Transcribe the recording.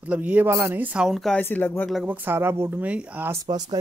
मतलब ये वाला नहीं, साउंड का आईसी लगभग लगभग सारा बोर्ड में ही आसपास का।